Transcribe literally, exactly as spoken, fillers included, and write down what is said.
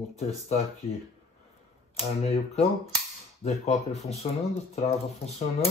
Vou testar aqui. Armei o cão, decocker funcionando, trava funcionando.